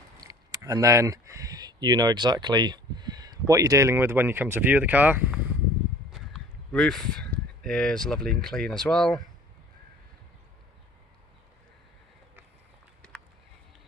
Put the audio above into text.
And then you know exactly what you're dealing with when you come to view the car. Roof is lovely and clean as well.